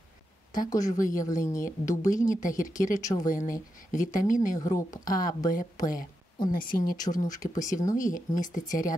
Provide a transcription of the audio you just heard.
Також виявлені дубильні та гіркі речовини, вітаміни груп А, Б, П. У насінні чорнушки посівної міститься ряд